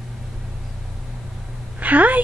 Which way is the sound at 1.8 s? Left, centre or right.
Right.